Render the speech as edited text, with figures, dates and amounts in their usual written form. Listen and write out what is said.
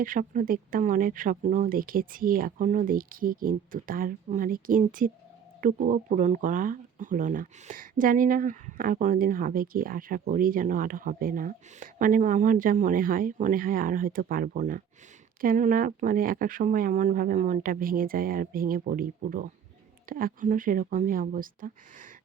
স্বপ্ন দেখতাম, অনেক স্বপ্ন দেখেছি, এখনও দেখি, কিন্তু তার মানে কিঞ্চিতটুকুও পূরণ করা হলো না। জানি না আর কোনো দিন হবে কি, আশা করি যেন আর হবে না। মানে আমার যা মনে হয় আর হয়তো পারবো না। কেননা মানে এক এক সময় এমনভাবে মনটা ভেঙে যায় আর ভেঙে পড়ি পুরো। তো এখনও সেরকমই অবস্থা।